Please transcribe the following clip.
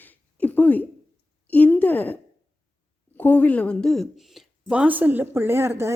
இப்போ இந்த கோவிலில் வந்து வாசலில் பிள்ளையார் தான்.